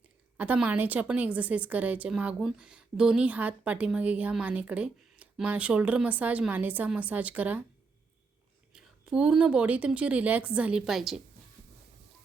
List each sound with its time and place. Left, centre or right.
0.3 s a woman's voice: centre
8.7 s a woman's voice: centre